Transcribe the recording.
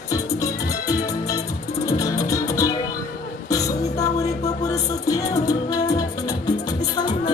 Soy mitad boricua, por eso quiero volver. Esta linda.